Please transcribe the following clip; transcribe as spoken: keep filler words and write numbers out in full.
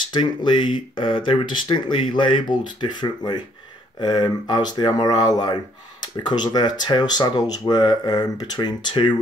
Distinctly, uh, they were distinctly labelled differently um, as the Amorali because of their tail saddles were um, between two.